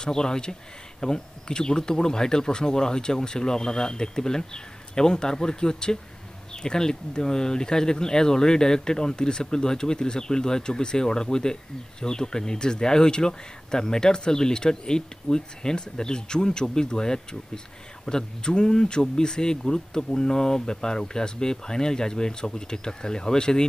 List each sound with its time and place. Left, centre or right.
0.0 s a man's voice: centre